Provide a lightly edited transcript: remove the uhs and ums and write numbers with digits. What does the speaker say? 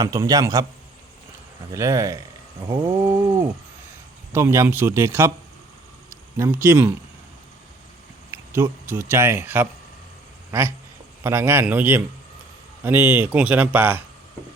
ำต้มยำครับ เอาไปเลย โอ้โห ต้มยำสูตรเด็ดครับ น้ำจิ้ม จุจุใจครับ นะพนักงานหนูยิ้ม อันนี้กุ้งแช่น้ำปลา